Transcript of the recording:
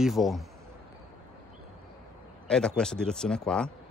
È da questa direzione qua.